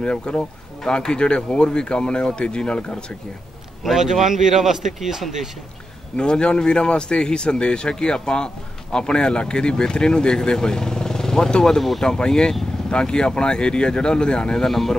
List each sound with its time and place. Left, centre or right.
0.0 s speech: left
3.9 s speech: centre
6.1 s speech: left
14.6 s speech: centre